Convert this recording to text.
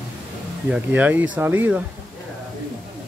Y aquí hay salida.